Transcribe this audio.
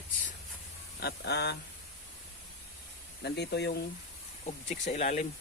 At nandito yung object sa ilalim.